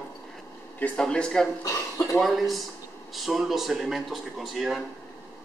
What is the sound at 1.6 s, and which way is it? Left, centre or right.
Speech, left.